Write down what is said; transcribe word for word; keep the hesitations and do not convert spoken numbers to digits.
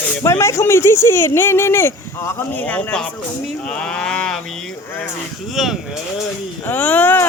ไม่ไม่เขามีที่ฉีดนี่นี่นี่ อ๋อเขามีแรงดันสูง อ่ามีมีเครื่อง เออ นี่ เออ